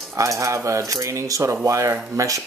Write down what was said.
I have a draining sort of wire mesh.